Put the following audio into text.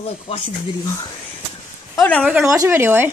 Look, watch the video. Oh, now we're going to watch a video, eh?